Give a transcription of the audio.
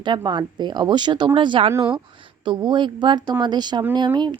বাঁধবে। অবশ্য তোমরা জানো, তবুও একবার তোমাদের সামনে আমি।